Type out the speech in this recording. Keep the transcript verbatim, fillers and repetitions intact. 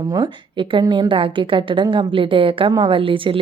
ఇక్కడ నేను రాఖీ కట్టడం కంప్లీట్ అయ్యాక మా వల్లి చెల్లి.